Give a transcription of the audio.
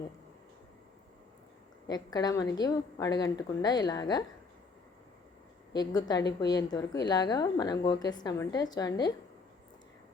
ఎక్కడ మనకి అడగంటకుండా ఇలాగా ఎగ్గు తడిపోయేంత వరకు ఇలాగా మనం గోకేసినామంటే చూడండి.